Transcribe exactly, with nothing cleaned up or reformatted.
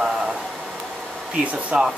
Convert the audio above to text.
uh, piece of software.